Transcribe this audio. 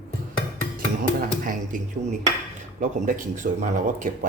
ขิงท้องตลาดแพงจริงช่วงนี้ แล้วผมได้ขิงสวยมาเราก็เก็บไว้